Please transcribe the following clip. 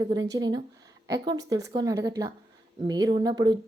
గురించి నేను అకౌంట్స్ తెలుసుకోవాలని అడగట్లా. మీరు ఉన్నప్పుడు.